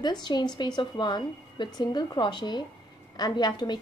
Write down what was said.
This chain space of 1 with single crochet, and we have to make